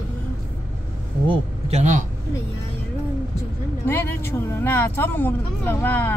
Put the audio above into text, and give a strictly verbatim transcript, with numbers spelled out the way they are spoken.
Ồ, chả nào. Nè nó chủ rồi nè, cho mình là mà.